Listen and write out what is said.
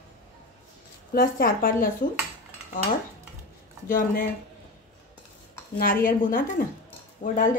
Plus 4-5 लहसुन और जो हमने नारियल भुना था ना वो डाल।